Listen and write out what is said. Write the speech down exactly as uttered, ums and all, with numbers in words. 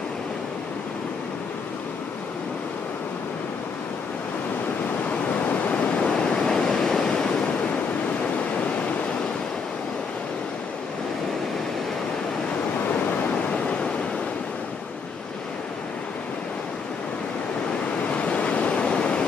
(no speech)